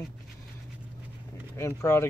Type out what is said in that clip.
End product.